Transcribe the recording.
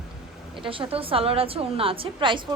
এটার সাথেও সালোয়ার আছে, ওড়না আছে। প্রাইস।